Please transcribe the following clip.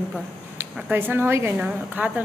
पर। और कैसन हो गई ना खा।